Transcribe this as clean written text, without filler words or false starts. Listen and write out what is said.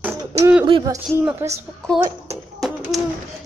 Oui, bah, si, ma place.